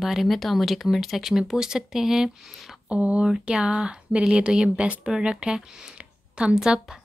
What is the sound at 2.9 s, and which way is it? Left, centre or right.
Speech, right.